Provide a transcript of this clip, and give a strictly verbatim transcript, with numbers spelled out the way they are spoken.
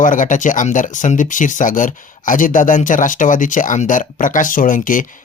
पवार गटाचे आमदार संदीप क्षीरसागर, अजितदादांच्या राष्ट्रवादीचे आमदार प्रकाश सोळंके.